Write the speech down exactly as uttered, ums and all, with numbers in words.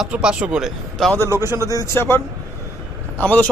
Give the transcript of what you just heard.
মাত্র পাঁচশো করে। তো আমাদের লোকেশনটা দিয়ে দিচ্ছি আবার আমাদের।